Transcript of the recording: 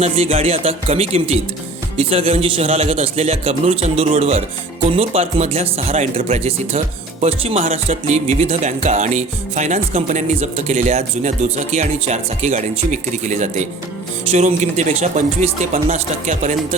गाडी आता कमी किमतीत. इचलकरंजी शहरालगत असलेल्या कबनूर चंदूर रोडवर कोन्नूर पार्कमधल्या सहारा एंटरप्राइजेस इथं पश्चिम महाराष्ट्रातली विविध बँका आणि फायनान्स कंपन्यांनी जप्त केलेल्या जुन्या दुचाकी आणि चारचाकी गाड्यांची विक्री केली जाते. शोरूम किमतीपेक्षा 25 ते 50 टक्क्यापर्यंत.